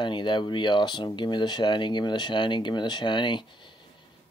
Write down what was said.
That would be awesome. Give me the shiny, give me the shiny, give me the shiny.